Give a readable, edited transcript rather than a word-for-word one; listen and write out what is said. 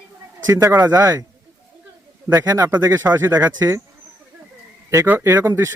চিন্তা করা যায়? দেখেন, আপনাদেরকে সরাসরি দেখাচ্ছি, এরকম দৃশ্য।